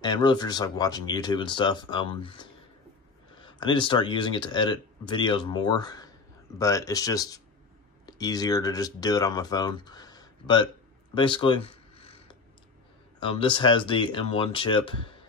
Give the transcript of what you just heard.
And really for just like watching YouTube and stuff. I need to start using it to edit videos more, but it's just easier to just do it on my phone. But basically, this has the M1 chip.